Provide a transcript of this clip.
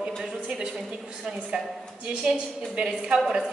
I wyrzucaj do śmietników w schroniskach. 10. Nie zbieraj skał oraz